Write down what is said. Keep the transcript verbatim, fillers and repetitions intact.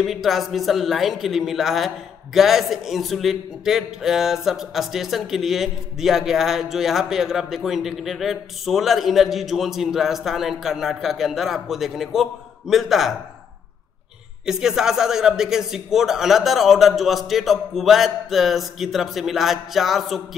Transmission line के लिए मिला है। Gas insulated sub station के लिए दिया गया है, जो यहाँ पे अगर आप देखो integrated solar energy zones in Rajasthan and Karnataka के अंदर आपको देखने को मिलता है। इसके साथ साथ अगर आप देखें secured another order जो स्टेट ऑफ कुवैत की तरफ से मिला है चार सौ।